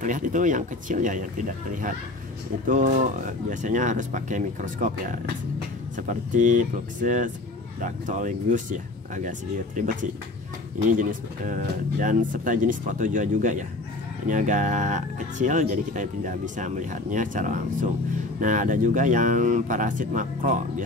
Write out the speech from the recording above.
Terlihat itu yang kecil ya, yang tidak terlihat itu biasanya harus pakai mikroskop ya, seperti Fluxus dactyloides ya, agak sedikit ribet sih. Ini jenis dan serta jenis protozoa juga ya. Ini agak kecil jadi kita tidak bisa melihatnya secara langsung. Nah, ada juga yang parasit makro.